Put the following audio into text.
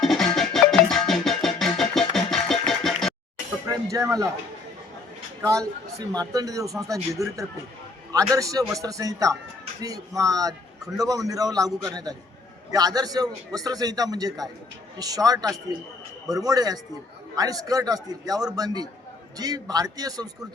सप्रेम जय मल्हार. काल श्री मार्तंडदेव संस्थान जेजुरीतर्फे आदर्श वस्त्रसंहिता श्री खंडोबा मंदिरावर लागू करण्यात आली. या आदर्श वस्त्रसंहिता म्हणजे काय, की शॉर्ट असतील, बरमोडे असतील आणि स्कर्ट असतील यावर बंदी, जी भारतीय संस्कृती.